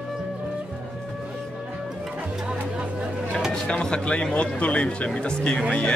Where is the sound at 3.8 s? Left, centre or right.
Centre.